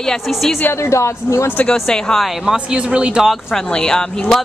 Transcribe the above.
Yes, he sees the other dogs and he wants to go say hi. Mosky is really dog friendly. He loves